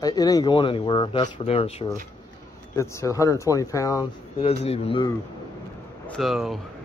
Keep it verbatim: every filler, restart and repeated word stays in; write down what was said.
It ain't going anywhere, that's for darn sure. It's a hundred twenty pounds. It doesn't even move. So.